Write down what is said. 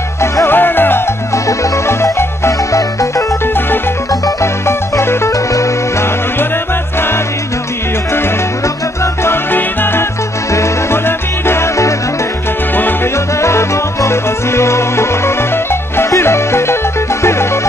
¡Qué buena! Ya no llores más, cariño mío, seguro que pronto olvidarás. Te dejo la envidia de la gente, porque yo te amo con pasión. Mira, mira.